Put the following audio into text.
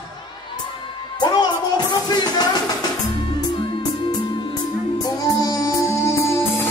What do I want to feel them? Ooh.